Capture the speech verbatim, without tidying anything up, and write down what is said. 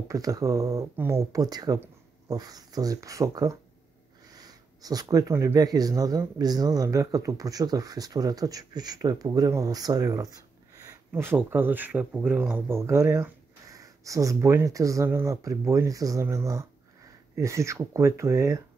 Опитаха, ме опътиха в тази посока, с което не бях изненадан. Изненадан бях, като прочетах в историята, че пише, че той е погребан в Царевград. Но се оказа, че той е погребан в България с бойните знамена, при бойните знамена и всичко, което е.